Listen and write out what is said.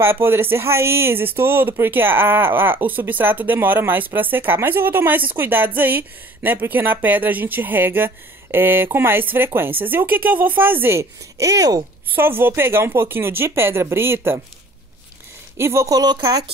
Vai apodrecer raízes, tudo, porque o substrato demora mais para secar. Mas eu vou tomar esses cuidados aí, né? Porque na pedra a gente rega com mais frequências. E o que que eu vou fazer? Eu só vou pegar um pouquinho de pedra brita e vou colocar aqui.